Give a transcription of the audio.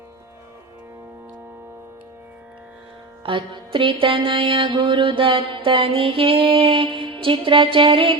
ಅತ್ರಿತನಯ ಗುರುದತ್ತನಿಗೆ ಚಿತ್ರಚರಿತ.